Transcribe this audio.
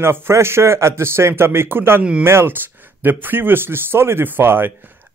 Enough pressure. At the same time, it could not melt the previously solidified.